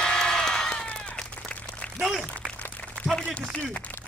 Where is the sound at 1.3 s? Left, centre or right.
Left.